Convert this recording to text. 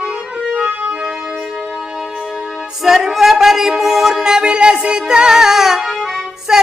సర్వపరిపూర్ణ విలసిత.